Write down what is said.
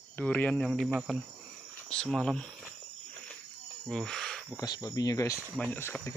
Durian yang dimakan semalam. Bekas babinya guys, banyak sekali.